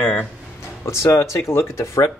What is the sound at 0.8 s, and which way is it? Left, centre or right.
Speech, left.